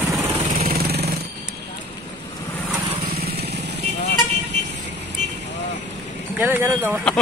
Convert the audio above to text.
Jalan, jalan dong.